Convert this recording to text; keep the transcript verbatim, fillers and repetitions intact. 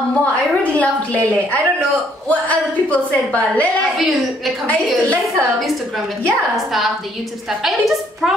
More, I already loved Lele. I don't know what other people said, but Lele, Her videos, like her I used to like her. videos on Instagram, like Yeah. the stuff, the YouTube stuff. I just proud.